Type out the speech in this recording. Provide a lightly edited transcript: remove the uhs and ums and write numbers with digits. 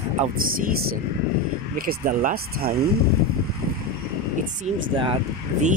Of the season, because the last time it seems that the